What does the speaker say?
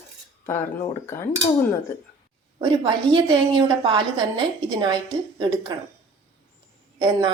പകർന്നു കൊടുക്കാൻ പോകുന്നത്. ഒരു വലിയ തേങ്ങയുടെ പാല് തന്നെ ഇതിനായിട്ട് എടുക്കണം. എന്നാൽ.